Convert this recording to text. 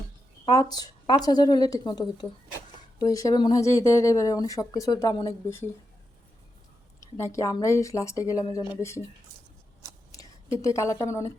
5,000 হলে ঠিক মতো হতো। তো হিসেবে মনে হয় যে ঈদের এবারে অনেক সব কিছুর দাম অনেক বেশি, নাকি আমরাই লাস্টে গেলাম এর জন্য বেশি। কিন্তু এই কালারটা আমার অনেক।